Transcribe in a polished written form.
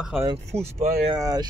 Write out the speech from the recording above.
Im Fußball, ja.